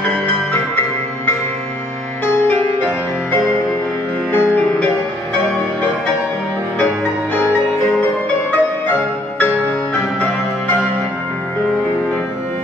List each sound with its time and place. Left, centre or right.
4.3 s music: left
8.5 s music: left